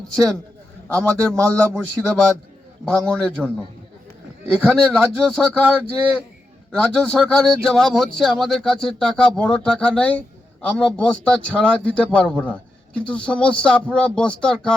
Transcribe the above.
ভুগছেন আমাদের মালদা মুর্শিদাবাদ ভাঙনের জন্য। এখানে রাজ্য সরকারের জবাব হচ্ছে আমাদের কাছে টাকা, বড় টাকা নেই, আমরা বস্তা ছাড়া দিতে পারবো না। কিন্তু সমস্যা আপনারা বস্তার।